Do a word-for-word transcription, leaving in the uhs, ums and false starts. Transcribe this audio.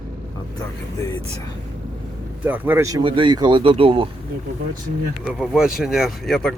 Отак, дивіться. Так, нарешті ми доїхали додому. До побачення. До побачення. Я так.